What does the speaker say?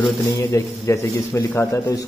जरूरत नहीं है, जैसे कि इसमें लिखा था तो।